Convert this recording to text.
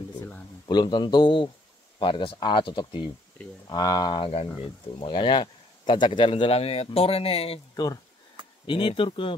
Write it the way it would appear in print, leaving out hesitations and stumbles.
Belum tentu varietas A cocok di A kan gitu. Makanya kita ajak jalan-jalan ini, tur ini. Tur. Ini tur ke